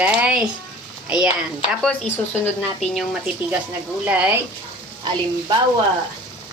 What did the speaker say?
Guys, ayan. Tapos, isusunod natin yung matitigas na gulay. Halimbawa,